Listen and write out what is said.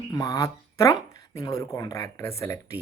മാത്രം നിങ്ങളൊരു കോൺട്രാക്ടറെ സെലക്ട് ചെയ്യുക.